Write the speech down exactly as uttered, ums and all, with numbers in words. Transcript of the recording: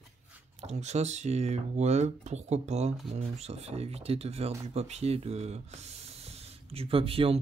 Donc ça c'est, ouais, pourquoi pas. Bon, ça fait éviter de faire du papier, de du papier en